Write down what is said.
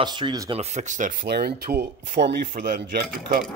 Street is going to fix that flaring tool for me for that injector cup.